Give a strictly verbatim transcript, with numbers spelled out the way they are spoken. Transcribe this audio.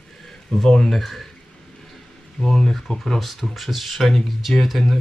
Wolnych, wolnych po prostu przestrzeni, gdzie ten.